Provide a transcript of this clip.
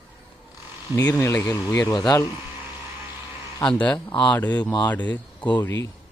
நீர்நிலைகள் உயர்வதால் அந்த ஆடு, மாடு, கோழி.